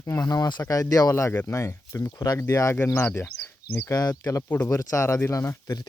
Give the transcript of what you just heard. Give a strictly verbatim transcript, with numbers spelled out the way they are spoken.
म्हणावा असा काय द्यावा लागत नाही. तुम्ही खुराक द्या अगर ना द्या, निका त्याला पोटभर चारा दिला ना तरी.